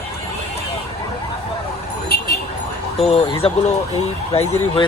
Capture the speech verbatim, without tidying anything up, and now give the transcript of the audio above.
তো হিজাবগুলো এই প্রাইজেরই হয়ে।